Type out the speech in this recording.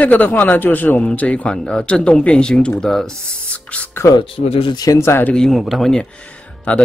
这个的话呢，就是我们这一款震动变形组的克，这个就是天灾啊，这个英文不太会念，它的。